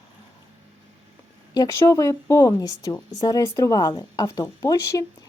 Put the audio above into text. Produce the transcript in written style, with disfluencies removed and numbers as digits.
Якщо ви повністю зареєстрували авто в Польщі,